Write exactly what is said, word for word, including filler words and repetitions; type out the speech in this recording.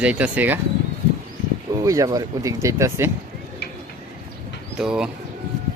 যাইতাছে গা, ওই যাবার ওদিক যাইতাছে। তো।